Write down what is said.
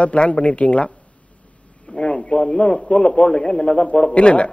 Plan பண்ணியிருக்கீங்களா? இன்னும் ஸ்கூலில் போடலைங்க, இனிமேல் தான் போட. இல்லை இல்லை.